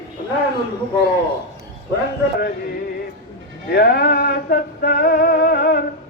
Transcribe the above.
نحن الفقراء وأنت الرحيم يا ستار.